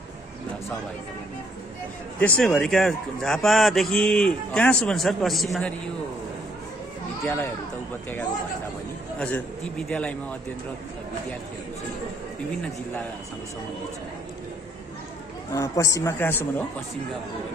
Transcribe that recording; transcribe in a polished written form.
सहभागिता पनि। देशैभरिका झापादेखि कहाँसम्म सर? पश्चिममा? विशेष गरी यो विद्यालयहरू त उपत्यकाको भए तापनि हजुर, ती विद्यालयमा अध्ययनरत विद्यार्थीहरू चाहिँ विभिन्न जिल्लासँग सम्बन्धित छन्। पश्चिममा कहाँसम्म हो? पश्चिमका।